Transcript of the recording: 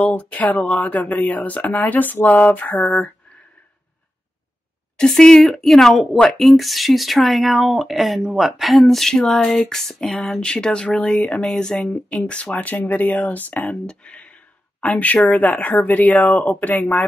Catalog of videos, and I just love her to see, you know, what inks she's trying out and what pens she likes, and she does really amazing ink swatching videos, and I'm sure that her video opening my